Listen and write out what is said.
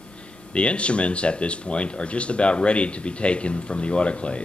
The instruments at this point are just about ready to be taken from the autoclave.